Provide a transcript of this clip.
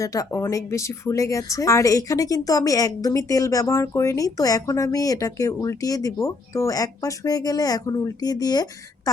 অনেক বেশি ফুলে গেছে। আর এখানে কিন্তু আমি একদমই তেল ব্যবহার করিনি। তো এখন আমি এটাকে উল্টিয়ে দিব। তো এক পাশ হয়ে গেলে এখন উল্টিয়ে দিয়ে।